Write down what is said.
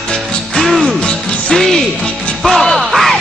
2, 3, 4.